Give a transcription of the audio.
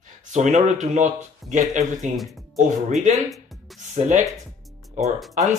So in order to not get everything overridden, select or